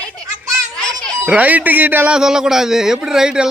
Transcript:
Right கீட்டெல்லாம் சொல்லக்கூடாது. எப்படி right?